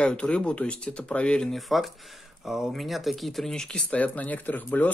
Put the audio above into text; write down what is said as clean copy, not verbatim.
Рыбу, то есть это проверенный факт. У меня такие тройнички стоят на некоторых блестках.